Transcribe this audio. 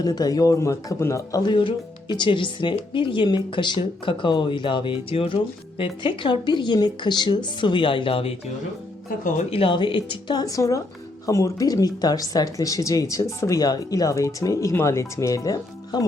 Da yoğurma kabına alıyorum. İçerisine bir yemek kaşığı kakao ilave ediyorum ve tekrar bir yemek kaşığı sıvı yağ ilave ediyorum. Kakao ilave ettikten sonra hamur bir miktar sertleşeceği için sıvı yağ ilave etmeyi ihmal etmeyelim. Hamur